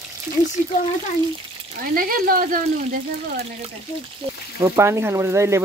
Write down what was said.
सिकाउन छ नि। होइन क्या, लजाउनु हुँदैछ पो भनेको त। हो, पानी खानुपर्छ दाइले।